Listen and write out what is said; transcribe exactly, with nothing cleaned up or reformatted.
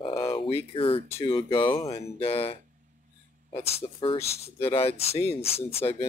A week or two ago, and uh, that's the first that I'd seen since I've been.